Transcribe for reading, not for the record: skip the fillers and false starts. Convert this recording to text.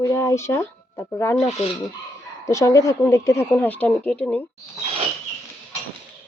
আইসা তারপর রান্না করব। তো সঙ্গে থাকুন, দেখতে থাকুন। হাঁসটা আমি কেটে নিই।